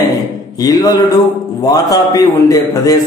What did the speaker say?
ఇల్వలుడు వాతాపి ఉండే ప్రదేశం.